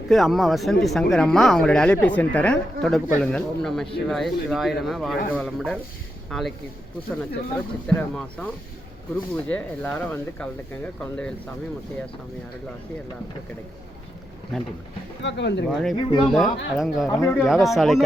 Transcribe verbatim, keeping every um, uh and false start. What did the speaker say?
அம்மா வசந்தி சங்கர் அம்மா அவங்களுடைய அலைபேசி எண் தரேன், தொடர்பு கொள்ளுங்கள். ஓம் நம சிவாய, சிவாய நம. வாழ்க வளமுடன். நாளைக்கு பூச நட்சத்திரம், சித்திரை மாதம், குரு பூஜை. எல்லாரும் வந்து கலந்துக்கங்க. குழந்தைவேல் சாமி, முத்தையா சாமி அருளாசி எல்லாருக்கும் கிடைக்கும். நன்றி. வாழைப்பூவில் அலங்காரம் யாகசாலைக்கு.